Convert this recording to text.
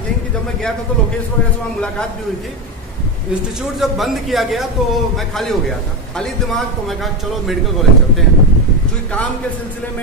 कि जब मैं गया था तो लोकेश वगैरह से वहाँ मुलाकात भी हुई थी। इंस्टीट्यूट जब बंद किया गया तो मैं खाली हो गया था, खाली दिमाग, तो मैं कहा चलो मेडिकल कॉलेज चलते हैं। चूँकि काम के सिलसिले में।